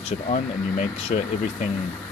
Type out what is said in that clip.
It on and you make sure everything